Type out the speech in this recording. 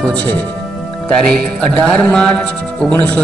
છે. તારીખ 18 માર્ચ 1900.